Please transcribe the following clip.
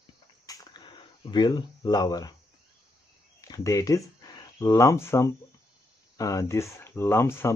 will lower. That is lump sum, this lump sum.